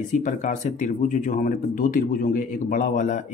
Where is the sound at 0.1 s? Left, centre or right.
Left.